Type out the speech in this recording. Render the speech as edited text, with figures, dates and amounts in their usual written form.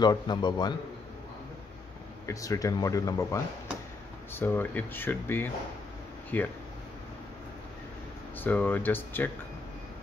Slot number 1, it's written module number 1, so it should be here. So just check.